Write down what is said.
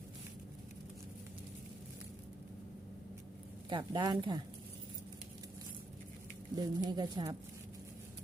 กลับด้านค่ะ ดึงให้กระชับ